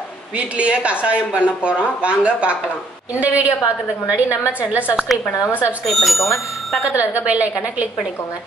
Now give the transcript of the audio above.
வீட்லேயே கஷாயம் பண்ண போகிறோம், வாங்க பார்க்கலாம். இந்த வீடியோ பார்க்கறதுக்கு முன்னாடி நம்ம சேனலை சப்ஸ்கிரைப் பண்ணாதவங்க சப்ஸ்கிரைப் பண்ணிக்கோங்க. பக்கத்தில் இருக்க பெல் ஐக்கானை கிளிக் பண்ணிக்கோங்க.